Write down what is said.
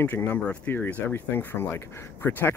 Number of theories, everything from like protection.